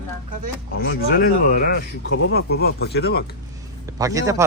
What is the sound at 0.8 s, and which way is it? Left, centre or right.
Speech, left.